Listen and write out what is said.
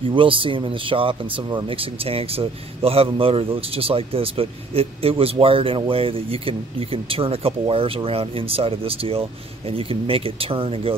You will see them in the shop and some of our mixing tanks. So they'll have a motor that looks just like this, but it was wired in a way that you can turn a couple wires around inside of this deal, and you can make it turn and go.